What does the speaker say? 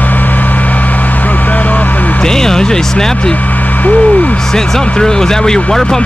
Broke that off and Damn, you just snapped it. Woo, sent something through it. Was that where your water pump